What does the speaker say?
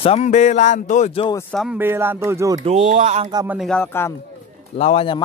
97-97, dua angka meninggalkan lawannya.